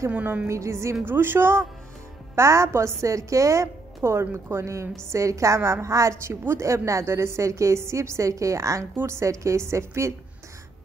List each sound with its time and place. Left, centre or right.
0.1 s speech: right
0.5 s a woman's voice: right
1.0 s a woman's voice: right